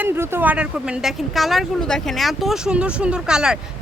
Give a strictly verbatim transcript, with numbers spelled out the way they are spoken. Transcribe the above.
দ্রুত অর্ডার করবেন। দেখেন কালারগুলো দেখেন, এত সুন্দর সুন্দর কালার।